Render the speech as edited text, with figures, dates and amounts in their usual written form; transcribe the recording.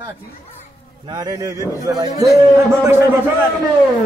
ना रे नैबे।